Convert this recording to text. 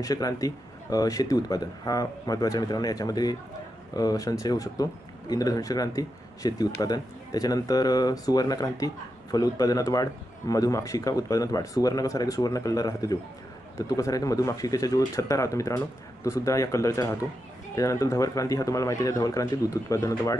क्रांती शेती उत्पादन हा महत्त्वाचा मित्रांनो, याच्यामध्ये संशय होऊ शकतो. इंद्रधनुष्य क्रांती शेती उत्पादन. त्याच्यानंतर सुवर्णक्रांती फल उत्पादनात वाढ, मधुमाक्षिका उत्पादनात वाढ. सुवर्ण कसा राहतो, सुवर्ण कलर राहतो जो, तर तो कसा राहतो, मधुमाक्षिकेचा जो छत्ता राहतो मित्रांनो तो सुद्धा या कलरचा राहतो. त्याच्यानंतर धवल क्रांती हा तुम्हाला माहिती आहे, धवल क्रांती दूध उत्पादनात वाढ.